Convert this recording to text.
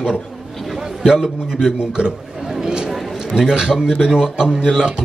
Jàngoro Yàlla bu mu ñibbee ak moom këram. Ñi nga xam ne dañoo am ñi làqu.